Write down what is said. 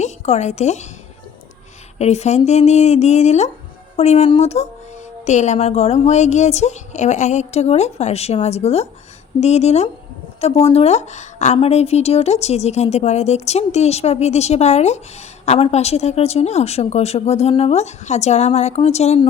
কড়াইতে রিফাইন দিয়ে দিলাম পরিমাণ মতো। তেল আমার গরম হয়ে গিয়েছে। এবার এক একটা করে পার্শে মাছগুলো দিয়ে দিলাম। তো বন্ধুরা, আমার এই ভিডিওটা যে যেখান থেকে পারে দেখছেন, দেশ বা বিদেশে বাইরে, আমার পাশে থাকার জন্য অসংখ্য অসংখ্য ধন্যবাদ। আর যারা আমার এখনও চ্যানেল